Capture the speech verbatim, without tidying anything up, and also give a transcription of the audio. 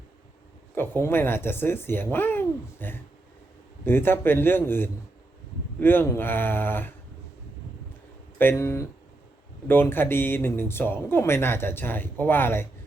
ก็คงไม่น่าจะซื้อเสียงมั้งนะ หรือถ้าเป็นเรื่องอื่น เรื่องอ่า เป็น โดนคดีหนึ่งหนึ่งสองก็ไม่น่าจะใช่ เพราะว่าอะไร